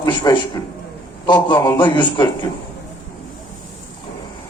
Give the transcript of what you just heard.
65 gün. Toplamında 140 gün.